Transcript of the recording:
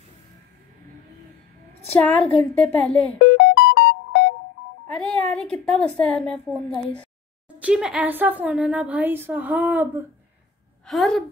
4 घंटे पहले। अरे यार ये कितना बजता है यार मेरा फ़ोन गाइस। सच्ची में ऐसा फ़ोन है ना भाई साहब, हर।